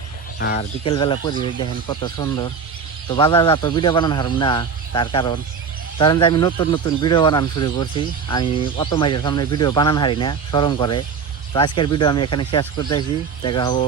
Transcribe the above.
আর বিকেলবেলা পরিবেশ দেখেন কত সুন্দর। তো বাজার যা তো ভিডিও বানানো হারুম না, তার কারণ যে আমি নতুন নতুন ভিডিও বানানো শুরু করছি, আমি অত মাইজের সামনে ভিডিও বানান হারি না, শরম করে। তো আজকের ভিডিও আমি এখানে শেষ করতেছি, দেখা হবো।